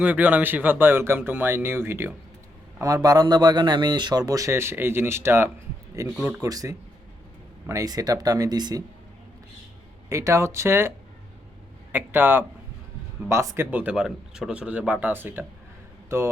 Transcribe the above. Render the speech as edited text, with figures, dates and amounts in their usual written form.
Everyone, আমি শিফাত ভাই, welcome to my new video. আমার বারান্দা বাগানে আমি সর্বশেষ এই জিনিসটা ইনক্লুড করছি, মানে এই সেট আপটা আমি দিছি। এটা হচ্ছে একটা বাস্কেট বলতে পারেন, ছোট ছোট যে বাটা আছে এটা। তো।